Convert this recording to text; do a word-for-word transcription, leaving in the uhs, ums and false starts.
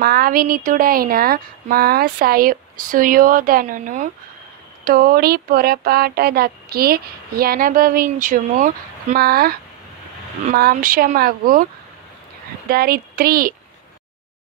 మావినీతుడైన మా సుయోధనుని తోడి పొరపాట దక్కి యనుభవించుము మా మాంశమగు ధరిత్రి.